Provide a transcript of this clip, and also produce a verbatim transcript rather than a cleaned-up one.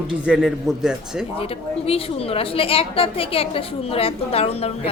ডিজাইনের মধ্যে আছে। এটা খুবই সুন্দর, আসলে একটা থেকে একটা সুন্দর, এত দারুণ দারুণ।